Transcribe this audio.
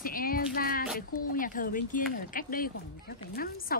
Sẽ ra cái khu nhà thờ bên kia là cách đây khoảng chắc phải 5-6.